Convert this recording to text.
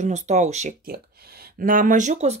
Nustojau šiek tiek. Na, mažiukus.